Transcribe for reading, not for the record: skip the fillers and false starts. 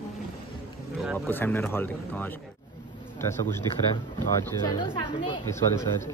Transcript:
तो आपको seminar hall दिखाता हूँ आज। तो ऐसा कुछ दिख रहा है। तो आज इस वाले सर।